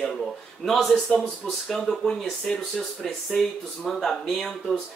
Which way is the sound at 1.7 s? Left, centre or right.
Centre.